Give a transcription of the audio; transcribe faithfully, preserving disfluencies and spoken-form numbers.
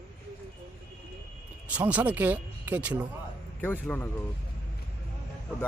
সংসারে কে কে ছিল? কেউ ছিল না গো। ও।